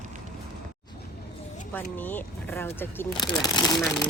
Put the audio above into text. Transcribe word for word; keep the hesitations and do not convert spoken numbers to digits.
วันนี้เราจะกินเผือกกินมัน